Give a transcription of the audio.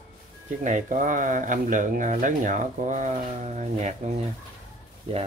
Chiếc này có âm lượng lớn nhỏ của nhạc luôn nha. Và.